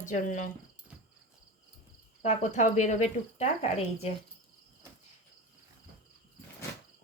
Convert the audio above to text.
জন্য, বা কোথাও বেরোবে টুকটাক। আর এই যে।